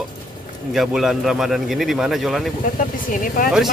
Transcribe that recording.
Nggak bulan Ramadan gini di mana jualannya, Bu? Tetap di sini, Pak. Oh, di